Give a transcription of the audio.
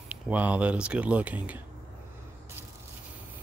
Wow, that is good looking.